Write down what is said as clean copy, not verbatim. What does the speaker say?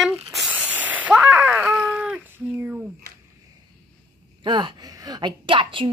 Fuck you. I got you.